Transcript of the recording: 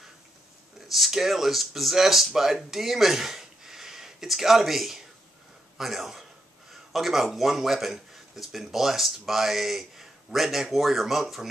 That scale is possessed by a demon. It's gotta be. I know. I'll get my one weapon that's been blessed by a redneck warrior monk from